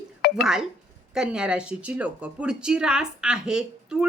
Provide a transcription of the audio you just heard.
व्हाल कन्या राशीची लोक. पुढची रास आहे तूळ.